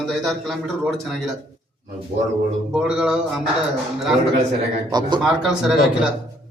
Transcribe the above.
ಒಂದು 5-6 kilometre road ಚೆನ್ನಾಗಿಲ್ಲ. ಬೋರ್ಡ್ಗಳು. ಬೋರ್ಡ್ಗಳು, ಆಮೇಲೆ ಬೋರ್ಡ್ಗಳು ಸರಿಯಾಗಿ ಹಾಕಿಲ್ಲ. ಮಾರ್ಕಲ್ ಸರಿಯಾಗಿ ಹಾಕಿಲ್ಲ.